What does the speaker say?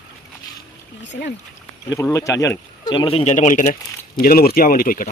ഇതിൽ ഫുള്ള് ചളിയാണ്. നമ്മളിത് ഇഞ്ചിന്റെ മുകളിൽ തന്നെ ഇഞ്ചിനൊന്ന് വൃത്തിയാവാൻ വേണ്ടിയിട്ട് വയ്ക്കട്ടോ.